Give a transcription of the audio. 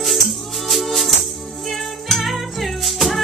You ne'er do.